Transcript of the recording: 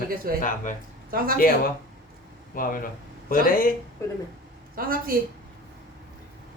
ก็สวย ตามไป สองสามสี่ แก้วะว่าไม่รู้เปิดได้ เปิดได้ไหม สองสามสี่